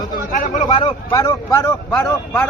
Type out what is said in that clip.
আরে বলো 12 12 12 12 12।